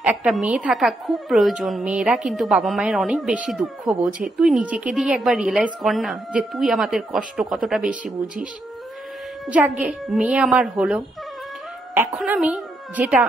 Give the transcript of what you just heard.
একটা মেয়ে থাকা খুব প্রয়োজন। মেয়েরা কিন্তু বাবা মায়ের অনেক বেশি দুঃখ বোঝে। তুই নিজেকে দিয়ে একবার রিয়েলাইজ কর না যে তুই আমাদের কষ্ট কতটা বেশি বুঝিস। যাকগে, মেয়ে আমার হলো। এখন আমি যেটা